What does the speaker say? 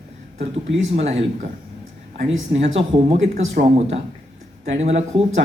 तर तू प्लीज मला हेल्प कर. आणि स्नेहाचा होमवर्क इतका स्ट्रॉंग होता, त्याने मला खूप चांगलं.